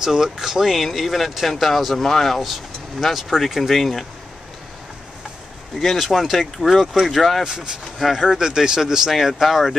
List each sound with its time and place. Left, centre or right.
0.0 s speech: centre
5.9 s speech: centre
7.4 s speech: centre
9.1 s speech: centre